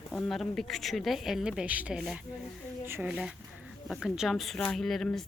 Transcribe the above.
Onların bir küçüğü de 55 TL. Şöyle bakın, cam sürahilerimiz.